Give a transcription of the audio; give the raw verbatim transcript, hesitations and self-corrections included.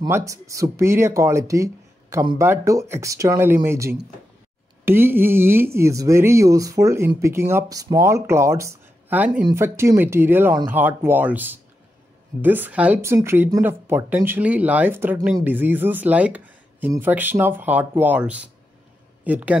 Much superior quality compared to external imaging. T E E is very useful in picking up small clots and infective material on heart valves. This helps in treatment of potentially life-threatening diseases like infection of heart valves. It can